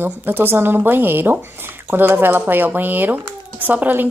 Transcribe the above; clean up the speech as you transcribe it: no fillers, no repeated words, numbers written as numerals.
Eu tô usando no banheiro, quando eu levar ela pra ir ao banheiro, só pra limpar.